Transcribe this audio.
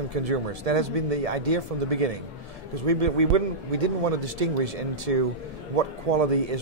Consumers. That has been the idea from the beginning, because we didn't want to distinguish into what quality is.